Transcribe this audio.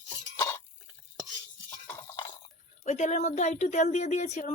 ওই তেলের মধ্যে একটু তেল দিয়ে দিয়েছি। ওর।